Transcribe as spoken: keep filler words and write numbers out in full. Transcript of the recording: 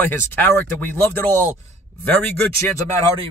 His character, we loved it all. Very good chance of Matt Hardy.